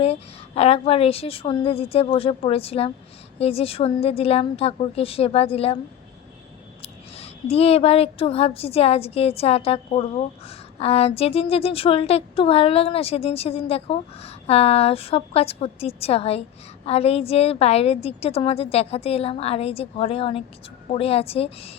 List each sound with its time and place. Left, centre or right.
0.0 s a woman's voice: left
6.8 s a woman's voice: left